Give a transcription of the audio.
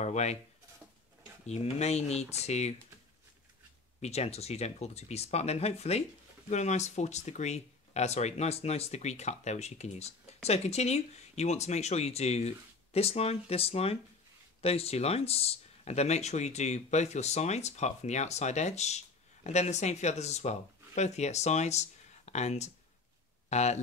Away. You may need to be gentle so you don't pull the two pieces apart. And then hopefully you've got a nice 40 degree, nice degree cut there which you can use. So continue. You want to make sure you do this line, this line, those two lines, and then make sure you do both your sides apart from the outside edge, and then the same for the others as well. Both the sides and